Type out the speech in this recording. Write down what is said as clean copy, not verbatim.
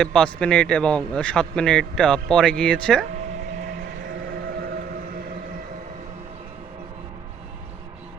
5 minute এবং 7 minute পরে গিয়েছে।